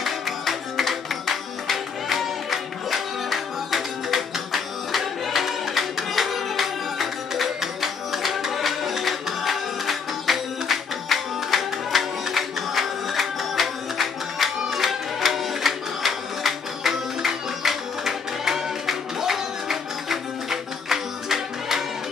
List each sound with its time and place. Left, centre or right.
0.0 s music: centre